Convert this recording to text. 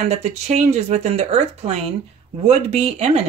That the changes within the earth plane would be imminent.